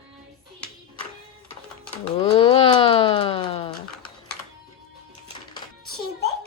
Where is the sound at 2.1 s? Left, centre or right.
Centre.